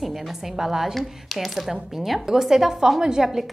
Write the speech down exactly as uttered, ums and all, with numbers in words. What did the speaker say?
Né? Nessa embalagem tem essa tampinha. Eu gostei da forma de aplicar.